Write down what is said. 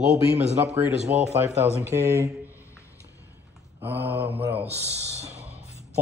Low beam is an upgrade as well, 5,000K. What else?